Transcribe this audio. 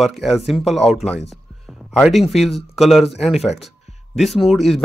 Work as simple outlines, hiding fills, colors and effects. This mode is